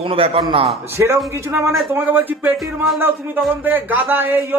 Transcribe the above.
কোনো ব্যাপার না। সেরকম কিছু না মানে তোমাকে বলছি পেটির মাল দাও, তুমি তখন থেকে গাদা এই।